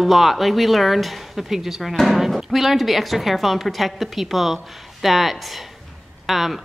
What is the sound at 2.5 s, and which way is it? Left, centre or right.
A woman's voice, centre.